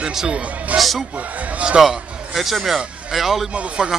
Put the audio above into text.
Into a superstar. Hey, check me out. Hey, all these motherfucking